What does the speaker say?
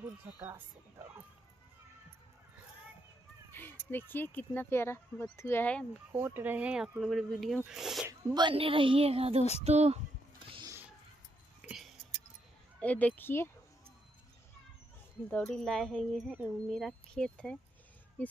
बहुत झकास एकदम। देखिए कितना प्यारा बथुआ है, हम खोट रहे हैं। आप लोग मेरे वीडियो बने रहिएगा दोस्तों। ये देखिए दौड़ी लाए हैं, ये है मेरा खेत है। इस।